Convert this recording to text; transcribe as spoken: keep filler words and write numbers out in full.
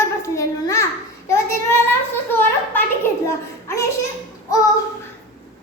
बसलेलो ना, तेव्हा त्यांनी मला असं जोरात पाठी घेतलं आणि अशी ओ.